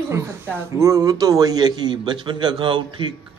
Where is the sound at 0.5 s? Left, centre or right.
Centre.